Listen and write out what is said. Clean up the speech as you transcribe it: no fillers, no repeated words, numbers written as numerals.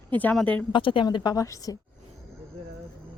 এই যে আমাদের বাচ্চাতে আমাদের বাবা আসছে।